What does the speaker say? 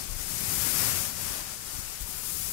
(no speech)